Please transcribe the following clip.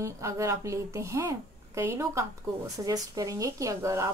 अगर आप लेते हैं, कई लोग आपको सजेस्ट करेंगे कि अगर आप